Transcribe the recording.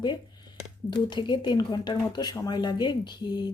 2 থেকে 3 ঘন্টার মতো সময় লাগে ঘি।